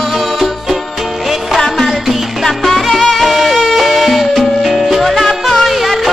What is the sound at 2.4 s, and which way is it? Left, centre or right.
Music, centre.